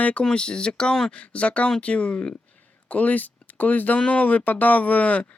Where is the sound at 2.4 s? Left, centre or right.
Left.